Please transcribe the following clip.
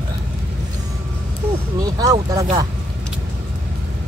Nihaw talaga.